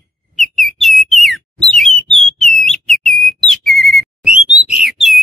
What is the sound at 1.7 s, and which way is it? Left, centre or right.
Bird, centre.